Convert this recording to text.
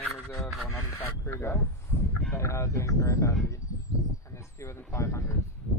Reserve or not inside Kruger, they are doing very badly, and there's fewer than 500.